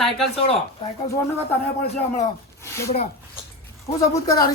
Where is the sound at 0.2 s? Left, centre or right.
Centre.